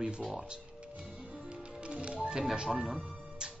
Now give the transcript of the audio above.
Reward. Kennen wir schon, ne?